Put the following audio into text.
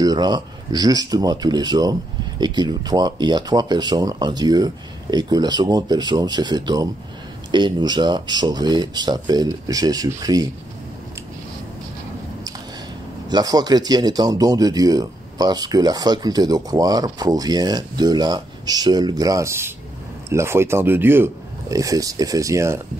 Jugera justement tous les hommes et qu'il y a trois personnes en Dieu et que la seconde personne s'est faite homme et nous a sauvés, s'appelle Jésus-Christ. La foi chrétienne est un don de Dieu parce que la faculté de croire provient de la seule grâce. La foi étant de Dieu, Éphésiens.